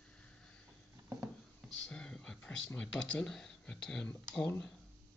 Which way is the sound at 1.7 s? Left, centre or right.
Centre.